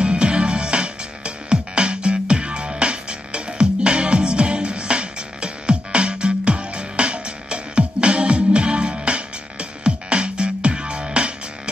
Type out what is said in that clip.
(no speech)